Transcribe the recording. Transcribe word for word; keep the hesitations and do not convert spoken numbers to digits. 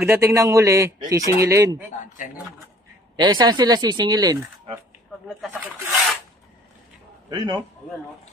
Pagdating ng huli, sisingilin. Eh, saan sila sisingilin? Pag nagkasakit sila. Ayun, no? Ayun, oh.